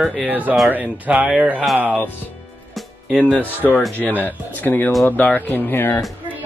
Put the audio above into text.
Here is our entire house in this storage unit. It's going to get a little dark in here.